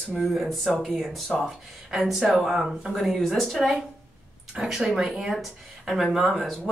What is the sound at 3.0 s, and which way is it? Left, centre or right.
Speech, centre.